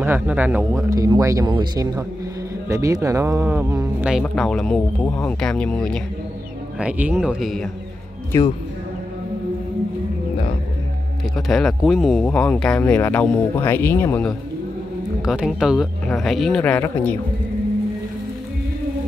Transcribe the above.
Ha, nó ra nụ thì em quay cho mọi người xem thôi, để biết là nó đây bắt đầu là mùa của hỏa hoàng cam nha mọi người nha. Hải yến đồ thì chưa. Đó. Thì có thể là cuối mùa của hỏa hoàng cam này là đầu mùa của hải yến nha mọi người. Cỡ tháng 4 là hải yến nó ra rất là nhiều.